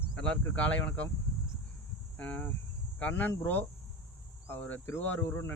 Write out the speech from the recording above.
எல்லாருக்கும் காலை வணக்கம். கண்ணன் ப்ரோ, அவர் திருவாரூர்னு.